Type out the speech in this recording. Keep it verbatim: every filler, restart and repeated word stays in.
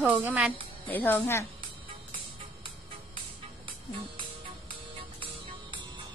Thương em anh, bị thương ha.